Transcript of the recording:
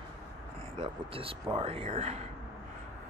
End up with this bar here.